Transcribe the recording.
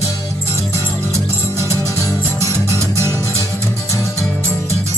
(no speech)